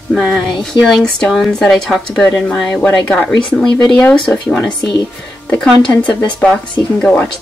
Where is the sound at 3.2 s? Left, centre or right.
Centre.